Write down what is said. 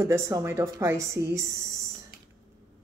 The Hermit of Pisces.